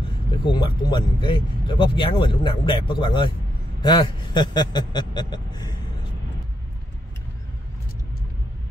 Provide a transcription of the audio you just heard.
Cái khuôn mặt của mình, cái vóc dáng của mình lúc nào cũng đẹp đó các bạn ơi ha.